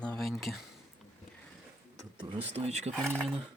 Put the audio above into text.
Новеньке. Тут тоже стоечка поміняна.